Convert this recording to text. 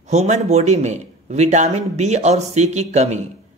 Human body में vitamin B और सी की कमी।